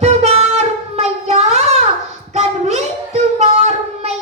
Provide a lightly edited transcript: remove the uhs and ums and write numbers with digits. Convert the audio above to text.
வாரும் ஐயா, கண் விழித்து மாறும்.